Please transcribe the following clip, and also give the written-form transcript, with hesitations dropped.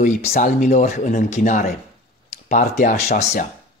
Psalmilor în închinare. Partea a șasea.